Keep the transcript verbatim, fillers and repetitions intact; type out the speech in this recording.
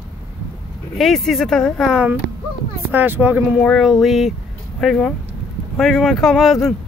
A C's at the um slash Walking Memorial Lee, whatever you want, whatever you want to call my husband.